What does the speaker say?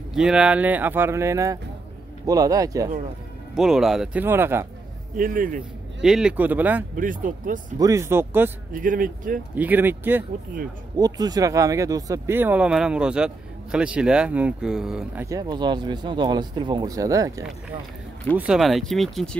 Генеральный оформление bo'ladi, aka. Bo'laveradi. Telefon raqam? 50. 50 kodi bilan 109 109 22 22 33. 33 raqamiga, do'stlar, bemalol mana murojaat qilishinglar mumkin. Aka, bozoringiz bersin, xudo xohlasa telefon qilishadi, aka. Do'stlar, mana 2002.